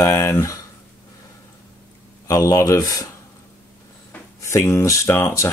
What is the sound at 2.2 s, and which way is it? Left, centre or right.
Speech, left.